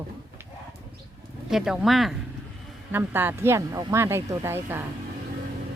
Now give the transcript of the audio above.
เฮ็ดออกมา น้ำตาเทียนออกมาได้ตัวใดก็